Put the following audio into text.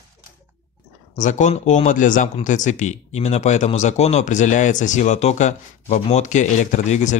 Закон Ома для замкнутой цепи. Именно по этому закону определяется сила тока в обмотке электродвигателя.